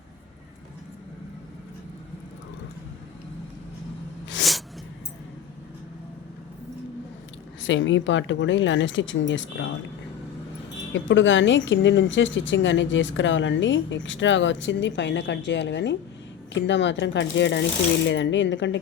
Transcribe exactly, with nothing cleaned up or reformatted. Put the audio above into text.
Same ఈ part కూడా ఇలానే స్టిచ్చింగ్ చేసుకురావాలి. ఎప్పుడు కానీ కింది నుంచే స్టిచ్చింగ్ అనేది చేసుకురావాలండి. ఎక్స్ట్రాగా వచ్చింది పైన కట్ చేయాలి, కానీ కింద మాత్రం కట్ చేయడానికి వీల్లేదండి. ఎందుకంటే.